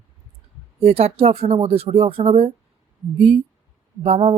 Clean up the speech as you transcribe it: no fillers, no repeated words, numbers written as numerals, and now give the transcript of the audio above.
এই চারটি অপশনের মধ্যে সঠিক অপশন হবে বি, বামা।